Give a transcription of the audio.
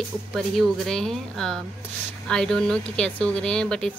ऊपर ही उग रहे हैं। I don't know कि कैसे उग रहे हैं, बट इस।